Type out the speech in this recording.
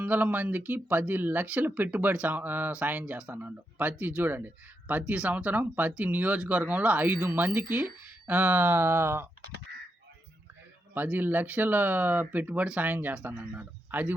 మందికి 10 లక్షలు పెట్టుబడి సాయం చేస్తానన్నాడు. చూడండి, ప్రతి సంవత్సరం ప్రతి నియోజకవర్గంలో 5 మందికి 10 లక్షల పెట్టుబడి సాయం చేస్తానన్నాడు. అది.